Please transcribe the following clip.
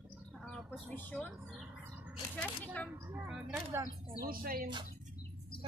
Посвящен участникам гражданской войны. Слушаем.